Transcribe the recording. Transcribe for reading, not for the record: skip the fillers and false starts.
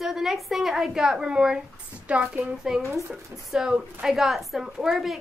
So the next thing I got were more stocking things. So I got some Orbit.